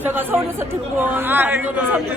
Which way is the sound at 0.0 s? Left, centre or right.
Centre.